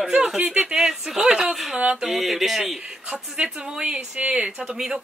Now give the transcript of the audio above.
つも聞いててすごい上手だなって思ってて、嬉しい。滑舌もいいし、ちゃんと見どこ